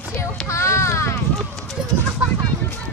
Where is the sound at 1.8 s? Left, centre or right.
Centre.